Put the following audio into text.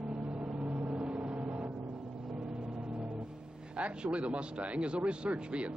Actually, the Mustang is a research vehicle.